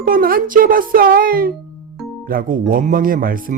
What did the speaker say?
번 안 지어봤어. 라고 원망의 말씀을.